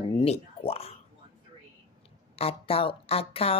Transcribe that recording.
Nikwa atau.